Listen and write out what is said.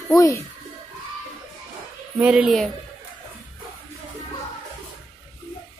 उई मेरे लिए।